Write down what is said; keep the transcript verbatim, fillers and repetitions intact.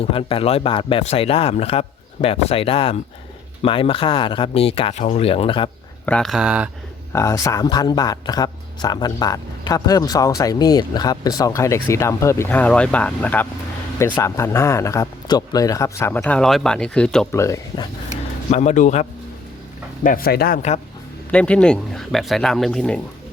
หนึ่งพันแปดร้อย บาท แบบใส่ด้ามนะครับ แบบใส่ด้าม ไม้มะค่านะครับ มีกาดทองเหลืองนะครับ ราคา สามพัน บาทนะครับ สามพัน บาท ถ้าเพิ่มซองใส่มีดนะครับ เป็นซองไคเด็กสีดำเพิ่มอีก ห้าร้อย บาทนะครับ เป็น สามพันห้าร้อยนะครับ จบเลยนะครับ สามพันห้าร้อย บาทนี่คือจบเลยนะ มามาดูครับ แบบใส่ด้ามครับ เล่มที่ หนึ่ง แบบใส่ด้ามเล่มที่ หนึ่ง